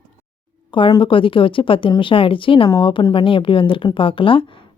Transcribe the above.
குழம்பு கொதிக்க வச்சு 10 நிமிஷம் ஆகிடுச்சு. நம்ம ஓப்பன் பண்ணி எப்படி வந்திருக்குன்னு பார்க்கலாம்.